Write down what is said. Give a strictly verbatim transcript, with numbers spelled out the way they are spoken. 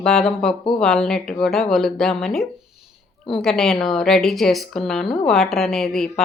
బాదం పప్పు, వాల్నట్ కూడా వలుద్దామని ఇంకా నేను రెడీ చేసుకున్నాను. వాటర్ అనేది.